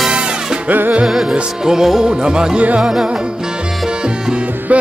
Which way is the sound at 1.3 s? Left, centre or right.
Centre.